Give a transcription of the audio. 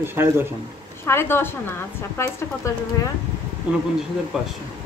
10.5 আনা। 10.5 আনা। আচ্ছা, প্রাইসটা কত আসবে ভাইয়া? 49,500।